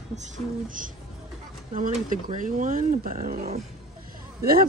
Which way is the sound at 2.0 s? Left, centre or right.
Centre.